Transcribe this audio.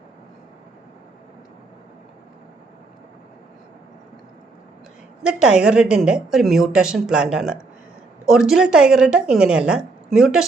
ഇത് ടൈഗർ റെഡിന്റെ ഒരു mutation plant ആണ്. Original tiger red ഇങ്ങനെയല്ല, മ്യൂട്ടേഷൻ.